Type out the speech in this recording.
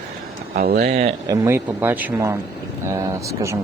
Але ми побачимо, скажімо.